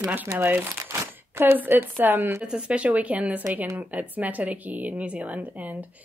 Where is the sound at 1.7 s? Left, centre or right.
Right.